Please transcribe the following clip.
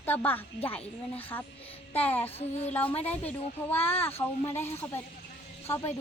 ตะบากใหญ่ด้วยนะครับ แต่คือเราไม่ได้ไปดูเพราะว่าเขาไม่ได้ให้เข้าไปดู